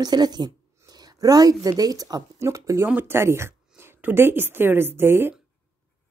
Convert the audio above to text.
30. Write the date up. نكتب اليوم والتاريخ. Today is Thursday.